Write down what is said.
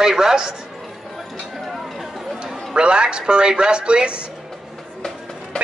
Parade rest. Relax, parade rest, please.